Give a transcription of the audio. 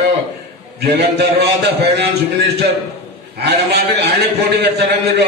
జగన్ తర్వాత finance minister, ఆయన మాట ఆయన పోటీ పెడతారా మీరు?